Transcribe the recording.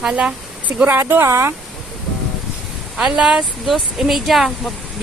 Hala, sigurado ha. Alas 2:30.